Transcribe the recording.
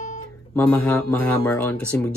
Ma-hammer on kasi.